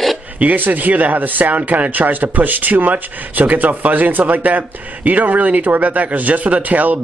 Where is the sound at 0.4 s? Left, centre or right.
Right.